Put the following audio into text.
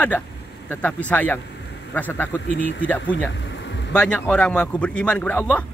Ada, tetapi sayang, rasa takut ini tidak punya. Banyak orang mengaku beriman kepada Allah,